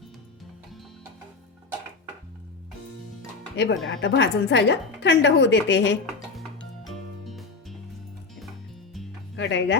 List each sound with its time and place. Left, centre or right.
3.5 s a woman's voice: left
6.8 s music: centre
9.3 s speech: left